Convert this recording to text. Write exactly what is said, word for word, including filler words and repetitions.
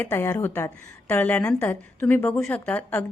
तयार होतात. तळल्यानंतर तुम्ही बघू शकता. अगदी.